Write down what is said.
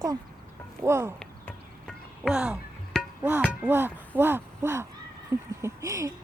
꽝. Wow. Wow. Wow. Wow. Wow. Wow.